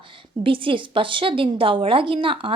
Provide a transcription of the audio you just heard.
ಬಿಸಿ ಸ್ಪರ್ಶದಿಂದ ಒಳಗಿನ.